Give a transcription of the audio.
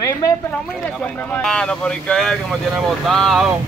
Dime, pero mira ese hombre más. Mano, pero ¿y qué es que me tiene botado?